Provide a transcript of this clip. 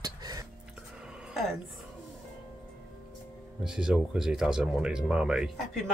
This is all because he doesn't want his mummy. Happy.